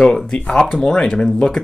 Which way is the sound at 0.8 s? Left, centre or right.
Centre.